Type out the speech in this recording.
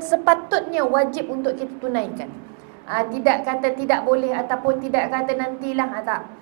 Sepatutnya wajib untuk kita tunaikan. Tidak kata tidak boleh ataupun tidak kata nantilah, tak.